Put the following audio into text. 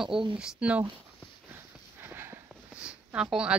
Og snow. Akong.